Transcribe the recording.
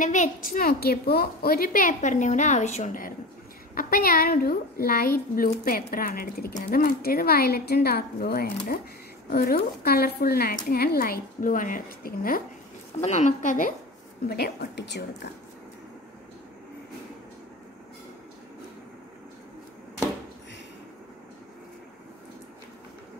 വെച്ച് നോക്കിയപ്പോൾ ഒരു പേപ്പറിന്റെ കൂടെ ആവശ്യമുണ്ടായിരുന്നു. അപ്പം ഞാനൊരു ലൈറ്റ് ബ്ലൂ പേപ്പറാണ് എടുത്തിരിക്കുന്നത്. മറ്റേത് വയലറ്റും ഡാർക്ക് ബ്ലൂ ആയതുകൊണ്ട് ഒരു കളർഫുള്ളിനായിട്ട് ഞാൻ ലൈറ്റ് ബ്ലൂ ആണ് എടുത്തിരിക്കുന്നത്. അപ്പോൾ നമുക്കത് ഇവിടെ ഒട്ടിച്ചു കൊടുക്കാം.